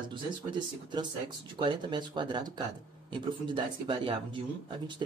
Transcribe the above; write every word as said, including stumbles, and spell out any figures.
duzentos e cinquenta e cinco transectos de quarenta metros quadrados cada, em profundidades que variavam de um a vinte e três.